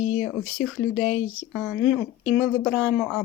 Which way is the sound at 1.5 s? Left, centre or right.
Centre.